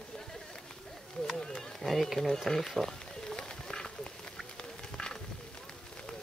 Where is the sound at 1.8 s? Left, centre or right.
Centre.